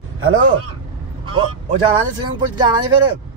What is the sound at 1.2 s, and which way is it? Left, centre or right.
Speech, centre.